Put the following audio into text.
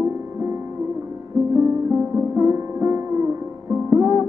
(no speech)